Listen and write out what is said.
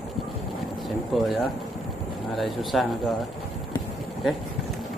Simple aja. Nadai susah ngaga. Okey.